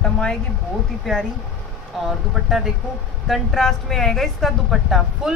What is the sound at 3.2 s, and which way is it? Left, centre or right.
A woman's voice, centre.